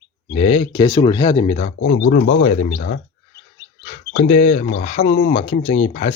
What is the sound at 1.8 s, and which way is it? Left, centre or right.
Speech, left.